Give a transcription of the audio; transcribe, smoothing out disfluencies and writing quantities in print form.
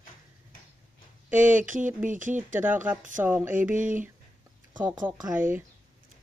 A ขีด B ขีดจะเท่ากับ 2AB ขอไข่.